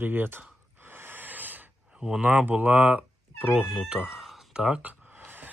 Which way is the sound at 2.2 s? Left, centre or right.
Right.